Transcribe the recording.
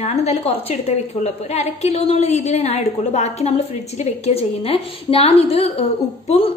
ഞാനെന്തായാലും കുറച്ചെടുത്തേ വെക്കുള്ളൂ. അപ്പോൾ ഒരു അര കിലോ എന്നുള്ള രീതിയിലേ ഞാൻ എടുക്കുള്ളൂ. ബാക്കി നമ്മൾ ഫ്രിഡ്ജിൽ വെക്കുക ചെയ്യുന്നത്. ഞാനിത് ഉപ്പും